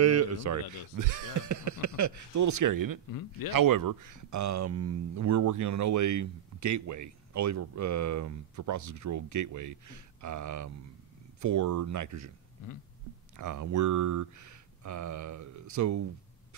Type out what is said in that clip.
Sorry. That does. Yeah. It's a little scary, isn't it? Mm-hmm. Yeah. However, we're working on an OLE gateway, OLE for process control gateway for nitrogen. Mm-hmm. We're so.